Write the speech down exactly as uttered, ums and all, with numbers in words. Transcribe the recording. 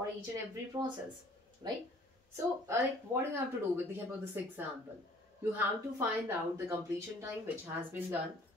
Each and every process, right? So, uh, like, what do you have to do with the help of this example? You have to find out the completion time which has been done.